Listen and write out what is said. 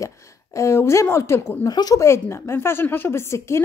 وزي ما قلت لكم نحوشه بايدنا، ما ينفعش نحوشه بالسكينة.